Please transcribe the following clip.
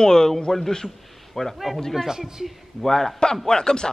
On voit le dessous. Voilà, arrondi comme ça. Dessus. Voilà, pam, voilà, comme ça.